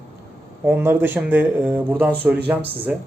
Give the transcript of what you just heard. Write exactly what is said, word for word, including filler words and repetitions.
Onları da şimdi e, buradan söyleyeceğim size.